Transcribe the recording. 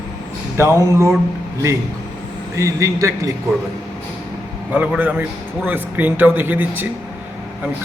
Download link, এই লিঙ্কটা click করবেন। ভালো করে আমি পুরো স্ক্রিনটাও দেখিয়ে দিচ্ছি। আমি।